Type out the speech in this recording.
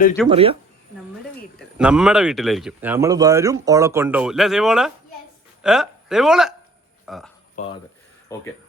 ആയിരിക്കും അറിയാം, നമ്മുടെ വീട്ടിൽ. നമ്മുടെ വീട്ടിലായിരിക്കും. നമ്മൾ വരും, ഓളെ കൊണ്ടുപോകും അല്ലേ സേവോളെ? സേവോളെ? ആ പാട്. ഓക്കെ.